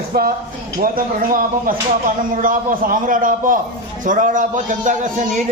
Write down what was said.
మోత ప్రణవాప పస్వాప అనమృడాప సామ్రాడాప స్వరాడాప చందాకస్య నీలి.